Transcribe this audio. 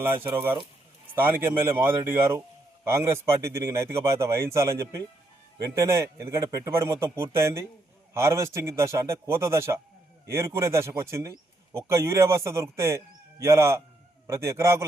నాగేశ్వరరావు గారు, స్థానిక ఎమ్మెల్యే మాధవరెడ్డి గారు, కాంగ్రెస్ పార్టీ దీనికి నైతిక బాధ్యత వహించాలని చెప్పి వెంటనే, ఎందుకంటే పెట్టుబడి మొత్తం పూర్తయింది, హార్వెస్టింగ్ దశ అంటే కోత దశ, ఏరుకునే దశకు వచ్చింది. ఒక్క యూరియా బస్తా దొరికితే ఇలా ప్రతి ఎకరాకు.